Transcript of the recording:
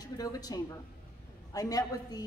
Cordova Chamber. I met with the